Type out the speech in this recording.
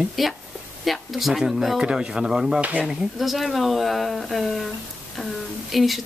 Ja, er zijn Met een cadeautje van de woningbouwvereniging. Ja, er zijn wel initiatieven.